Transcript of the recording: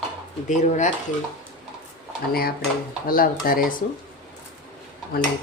ધીરો રાખી અને આપણે હલાવતા રહેશું અને.